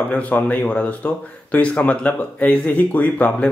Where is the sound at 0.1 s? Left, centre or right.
Centre.